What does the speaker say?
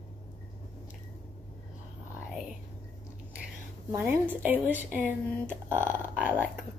Hi. My name's Ailish and I like